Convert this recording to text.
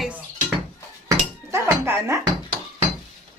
Tabang ka, anak?